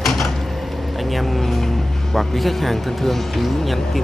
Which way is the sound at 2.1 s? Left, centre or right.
Centre.